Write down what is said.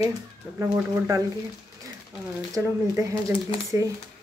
अपना vote vote डाल के। और चलो मिलते हैं जल्दी से।